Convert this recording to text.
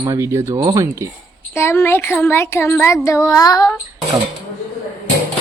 Video જોવો હોય ને કે. તમે ખંભા ખંભા દોવાઓ.